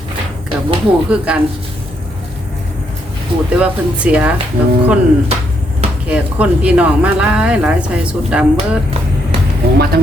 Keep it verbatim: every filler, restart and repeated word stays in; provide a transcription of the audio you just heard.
ก็บ่ฮู้คือกัน ฮู้แต่ว่าเพิ่นเสียก็คน แขกคนพี่น้องมาหลายหลายใส่ชุดดำเบิด โอ้มาทั้ง